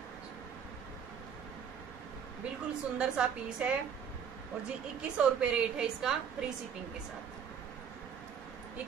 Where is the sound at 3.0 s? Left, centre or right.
Centre.